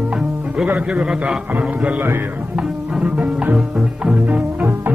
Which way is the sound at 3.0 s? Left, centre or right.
Right.